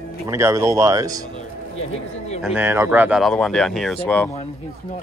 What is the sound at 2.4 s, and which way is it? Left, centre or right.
Speech, centre.